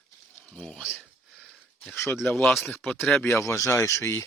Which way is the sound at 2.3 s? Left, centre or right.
Centre.